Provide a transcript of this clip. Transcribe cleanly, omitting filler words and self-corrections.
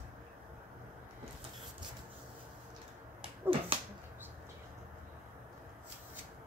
Ooh.